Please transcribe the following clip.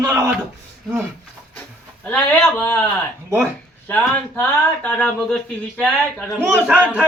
ન રહેવા દો. અલા એ ભાઈ, બોલ. શાંત થા, તારા મગજથી વિચાર, તારા મગજથી હું શાંત.